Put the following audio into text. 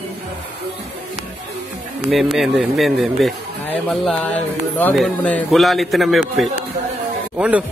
ಎಂಬೆ ಎಂಬೆ ಎಂಬೆ ಎಂಬೆ ಎಂಬೆ ಕುಲಾಲಿತ್ತು ನಮ್ಮ ಒಪ್ಪೆ ಉಂಡು.